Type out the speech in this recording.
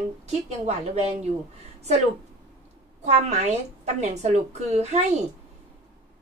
คิดยังหวาดระแวงอยู่ สรุป ความหมายตำแหน่งสรุปคือให้